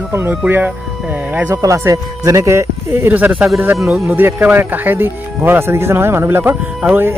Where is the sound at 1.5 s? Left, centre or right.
Right.